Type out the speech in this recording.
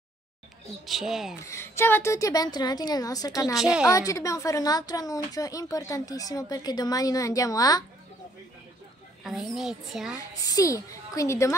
Chi c'è? Ciao a tutti e bentornati nel nostro canale. C'è? Oggi dobbiamo fare un altro annuncio importantissimo perché domani noi andiamo a Venezia? Sì, quindi domani.